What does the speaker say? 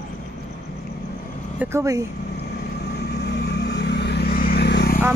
देखो भाई।